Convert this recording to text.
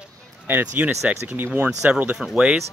And it's unisex. It can be worn several different ways.